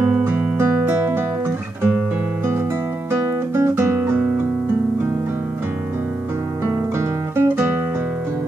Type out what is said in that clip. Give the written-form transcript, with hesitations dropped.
(no speech)